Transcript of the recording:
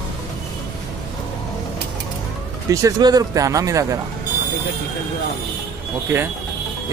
T shirts కూడా దొరుకుతాయి అన్న మీ దగ్గర? టీ షర్ట్ కూడా ఉంది. ఓకే.